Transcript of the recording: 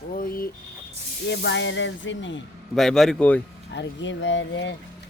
ওই এ বাইরে চিনি। ভাই বাড়ি কই? আর গে বাইরে।